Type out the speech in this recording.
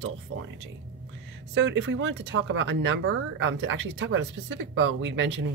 Phalange. So if we wanted to talk about a number, to actually talk about a specific bone, we'd mention